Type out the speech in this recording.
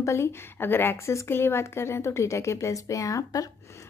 Simply अगर axis के लिए बात कर रहे हैं तो थीटा के प्लेस पे यहाँ पर।